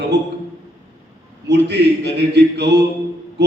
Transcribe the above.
प्रमुख मूर्ती गणेशजी.